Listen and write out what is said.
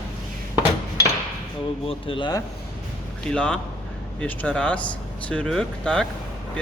To by było tyle. Chwila. Jeszcze raz. Cyryk, tak?